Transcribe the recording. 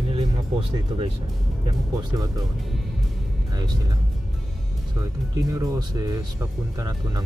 Nila yung mga poste ito guys. Yung poste ba ito? Ayos nila. So itong Chino Roces, papunta na to ng